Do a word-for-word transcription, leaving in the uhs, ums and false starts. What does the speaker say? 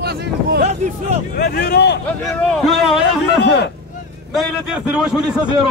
Tura ay atmaten, ما إلا دير الواش ولي.